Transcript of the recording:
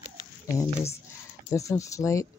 And there's different